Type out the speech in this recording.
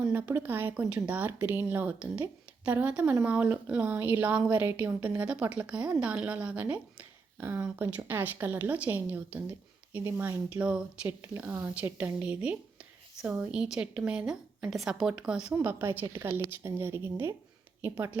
ఉన్నప్పుడు కాయ కొంచెం డార్క్ గ్రీన్లో అవుతుంది. తర్వాత మన మామూలు ఈ లాంగ్ వెరైటీ ఉంటుంది కదా పొట్లకాయ, దానిలో లాగానే కొంచెం యాష్ కలర్లో చేంజ్ అవుతుంది. ఇది మా ఇంట్లో చెట్టు అండి ఇది. సో ఈ చెట్టు మీద అంటే సపోర్ట్ కోసం బొప్పాయి చెట్టు కల్లించడం జరిగింది. ఈ పొట్ల.